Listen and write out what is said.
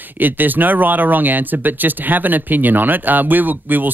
There's no right or wrong answer, but just have an opinion on it. We will.